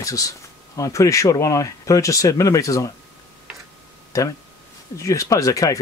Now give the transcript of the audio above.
I'm pretty sure the one I purchased said millimeters on it. Damn it. I suppose it's okay if